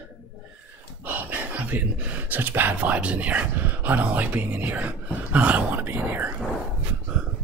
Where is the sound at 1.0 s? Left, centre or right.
Right.